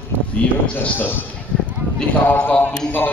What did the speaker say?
64. Dikke afstand nu van de.